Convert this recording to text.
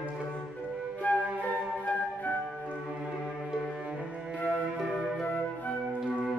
(no speech)